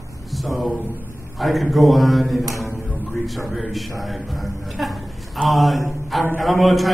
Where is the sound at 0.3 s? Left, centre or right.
Centre.